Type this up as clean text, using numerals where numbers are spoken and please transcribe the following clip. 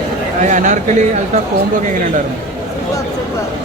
Anarkali Althaf combo ഒക്കെ എങ്ങനെയുണ്ടായിരുന്നു?